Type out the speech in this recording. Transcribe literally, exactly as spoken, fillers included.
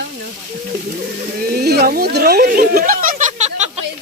Iya mo drone.